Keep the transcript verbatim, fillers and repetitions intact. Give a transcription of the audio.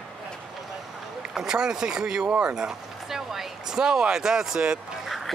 I'm trying to think who you are now. Snow White. Snow White, that's it.